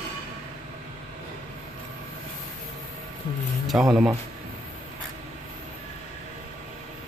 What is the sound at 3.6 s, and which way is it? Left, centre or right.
Speech, centre.